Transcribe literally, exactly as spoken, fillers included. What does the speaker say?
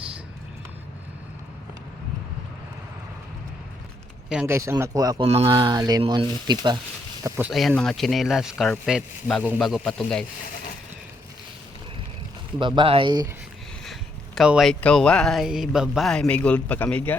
Ayan guys, ang nakuha ko mga lemon tipa. Tapos ayan mga tsinelas, carpet, bagong bago pa to guys. Bye bye. Kaway kaway. Bye bye. May gold pa kami guys.